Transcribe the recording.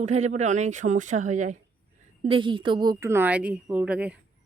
উঠাইলে পরে অনেক সমস্যা হয়ে যায়। দেখি তবুও একটু নড়াই দিই গরুটাকে।